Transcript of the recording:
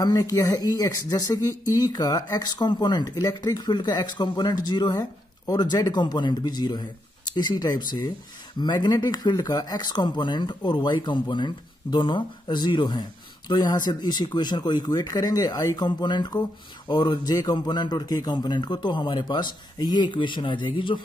हमने किया है ई एक्स, जैसे कि ई का x component, electric field का x component zero है और जेड कंपोनेंट भी जीरो है। इसी टाइप से मैग्नेटिक फील्ड का एक्स कंपोनेंट और वाई कंपोनेंट दोनों जीरो हैं। तो यहां से इस इक्वेशन को इक्वेट करेंगे, आई कंपोनेंट को और जे कंपोनेंट और के कंपोनेंट को, तो हमारे पास ये इक्वेशन आ जाएगी जो।